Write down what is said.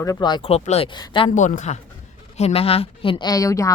เรียบร้อยครบเลย ด้านบนค่ะ เห็นไหมคะ เห็นแอร์ยาวๆ